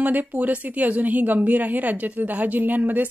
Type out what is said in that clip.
मध्ये पूरस्थिती अजूनही गंभीर आहे. राज्यातील 10 जिल्ह्यांमध्ये.